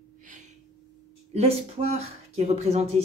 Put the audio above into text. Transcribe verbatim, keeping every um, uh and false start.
L'espoir qui est représenté